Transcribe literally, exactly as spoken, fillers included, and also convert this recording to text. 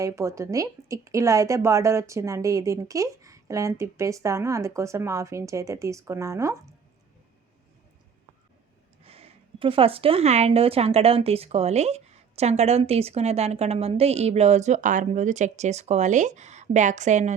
అయిపోతుంది. ఇలా అయితే బార్డర్ వచ్చిందండి దీనికి. ఇలా నేను తిప్పేస్తాను, అందుకోసం హాఫ్ ఇంచ్ అయితే తీసుకున్నాను. ఇప్పుడు ఫస్ట్ హ్యాండ్ చంకడౌన్ తీసుకోవాలి. చంకడౌన్ తీసుకునే దానికన్నా ముందు ఈ blouse arm loose check చేసుకోవాలి. Back side.